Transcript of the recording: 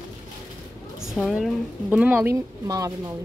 Sanırım bunu mu alayım, mavi mi alayım?